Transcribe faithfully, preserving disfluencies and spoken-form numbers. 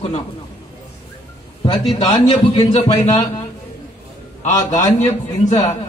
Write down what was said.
ప్రతి ధాన్యపు గింజ పైన ఆ ధాన్యపు గింజ.